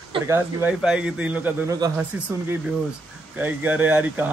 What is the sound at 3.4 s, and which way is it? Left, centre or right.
Speech, centre.